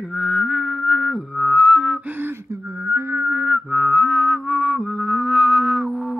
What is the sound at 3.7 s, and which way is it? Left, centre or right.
Music, centre.